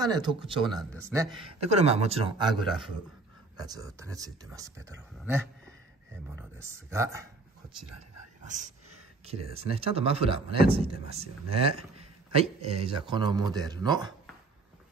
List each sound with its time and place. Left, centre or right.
0.0 s speech: centre
0.7 s speech: centre
1.1 s a man's voice: centre
2.6 s speech: centre
3.5 s speech: centre
8.5 s a man's voice: right
9.8 s a man's voice: centre